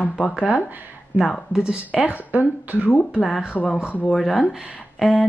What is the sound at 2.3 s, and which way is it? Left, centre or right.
Speech, right.